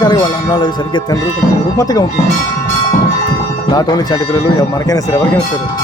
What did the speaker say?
వాళ్ళ అన్నాలు అవి సరిగ్గా తినరు, కొంచెం రుగ్మతగా ఉంటుంది. Not only చంటి పిల్లలు, మనకైనా సరే ఎవరికైనా సరే.